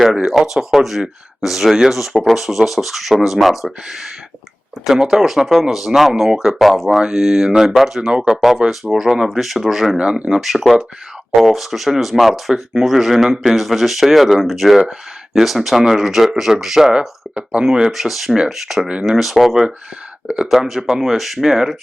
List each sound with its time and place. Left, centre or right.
0.3 s speech: centre
4.9 s speech: centre
8.1 s speech: centre
8.4 s speech: centre
10.0 s speech: centre
17.3 s speech: centre
17.9 s speech: centre
20.2 s speech: centre